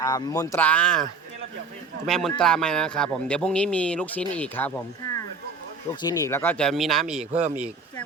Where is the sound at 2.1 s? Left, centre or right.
Centre.